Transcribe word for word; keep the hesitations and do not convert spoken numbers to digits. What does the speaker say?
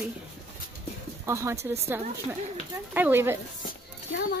A haunted establishment. I believe it. Yeah.